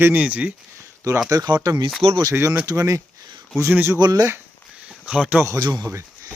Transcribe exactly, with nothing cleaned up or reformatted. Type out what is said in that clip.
খেয়ে নিয়েছি, তো রাতের খাবারটা মিস করবো, সেই জন্য একটুখানি উঁচু নিচু করলে খাবারটা হজম হবে।